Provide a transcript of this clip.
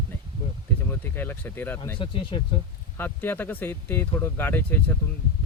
नाही. त्याच्यामुळे ते काही लक्षात येत राहत नाही. आणि सचिन शेठचं? हा, ते आता कसं आहे, ते थोडं गाड्याच्या ह्याच्यातून.